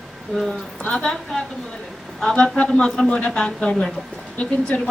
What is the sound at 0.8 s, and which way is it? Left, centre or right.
Speech, left.